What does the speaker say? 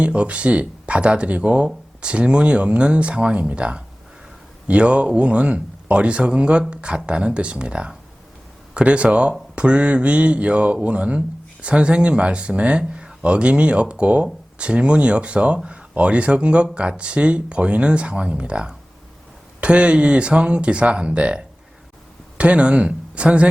없이 받아들이고 질문이 없는 상황입니다. 여우는 어리석은 것 같다는 뜻입니다. 그래서 불위여우는 선생님 말씀에 어김이 없고 질문이 없어 어리석은 것 같이 보이는 상황입니다. 퇴이성 기사한데, 퇴는 선생님